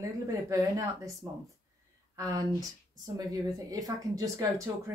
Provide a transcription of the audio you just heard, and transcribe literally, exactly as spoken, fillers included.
A little bit of burnout this month, and some of you are thinking, if I can just go till Christmas.